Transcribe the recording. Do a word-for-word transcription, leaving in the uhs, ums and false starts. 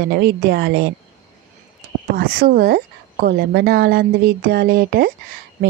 විද්‍යාලයෙන්. පසුව කොළඹ නාලන්ද විද්‍යාලයට.